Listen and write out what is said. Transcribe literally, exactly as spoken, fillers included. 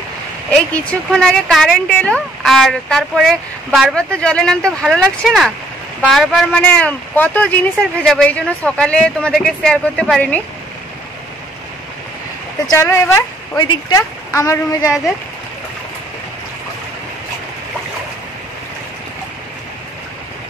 এই কিছুক্ষণ আগে কারেন্ট এলো, আর তারপরে বারবার তো জলে নামতে ভালো লাগছে না, বারবার মানে কত জিনিসের ভেজাবো, এই জন্য সকালে তোমাদেরকে শেয়ার করতে পারিনি। তো চলো এবার ওই দিকটা আমার রুমে যাওয়া যাক।